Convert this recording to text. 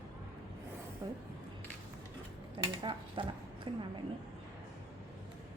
ปึ๊บ ตัวนี้ก็ตลับขึ้นมาแบบนี้